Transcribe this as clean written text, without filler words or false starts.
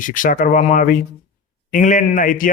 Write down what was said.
શિક્ષા કરવામાં આવી. ઇંગ્લેન્ડના ઇતિહાસ.